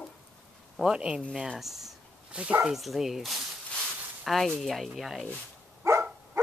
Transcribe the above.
What a mess. Look at these leaves. Ay, ay, ay.